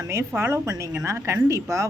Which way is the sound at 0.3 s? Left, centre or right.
Right.